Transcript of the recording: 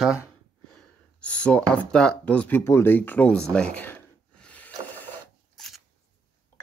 So after those people, they close like.